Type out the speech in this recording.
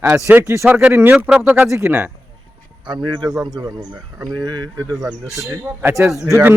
সে কি সরকারি নিয়োগপ্রাপ্ত কাজী কিনা? আমি এটা জানতে পারবো না, আমি এটা জানি না সেটি। আচ্ছা, যদি।